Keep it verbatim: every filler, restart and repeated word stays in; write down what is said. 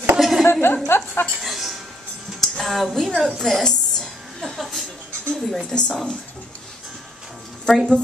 Uh, we wrote this. When did we write this song? Right before.